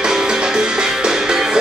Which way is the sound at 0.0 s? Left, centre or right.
Centre.